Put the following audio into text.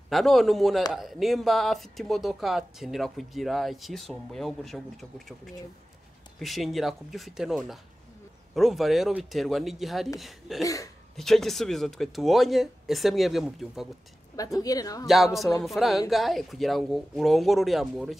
Nanone umuntu nimba afite imodoka akenera kugira icyisumbuyeho, gutyo gutyo gutyo gutyo. Bishingira ku byo ufite nonaha. Urumva rero biterwa n'igihari. Nicyo gisubizo twe tubonye. Ese mwebwe mubyumva gute? Batubwire naho. Byagusaba amafaranga angahe kugira ngo urongore uriya muntu?